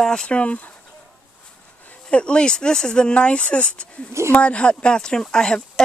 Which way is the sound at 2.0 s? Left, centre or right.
Left.